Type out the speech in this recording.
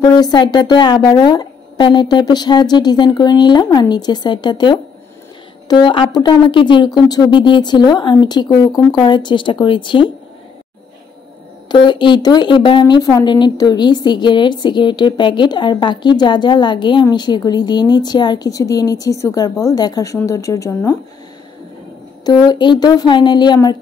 উপরের সাইডটাতে আবারও প্যানেল টাইপের সাহায্যে ডিজাইন করে নিলাম, আর নিচের সাইডটাতেও। তো আপুটা আমাকে যেরকম ছবি দিয়েছিল আমি ঠিক ওরকম করার চেষ্টা করেছি। তো এই তো এবার আমি ফন্ডেন্টের তৈরি সিগারেটের প্যাকেট আর বাকি যা যা লাগে আমি সেগুলি দিয়ে নিচ্ছি, আর কিছু দিয়ে নিচ্ছি সুগার বল দেখার সৌন্দর্যের জন্য। তো এই তো ফাইনালি আমার।